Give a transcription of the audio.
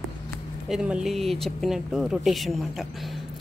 ఇది మళ్ళీ చెప్పినట్టు రొటేషన్ అన్నమాట.